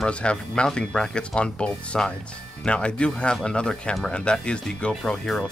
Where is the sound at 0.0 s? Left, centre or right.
Left.